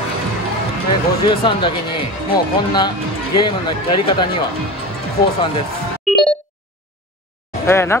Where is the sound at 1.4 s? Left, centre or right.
Centre.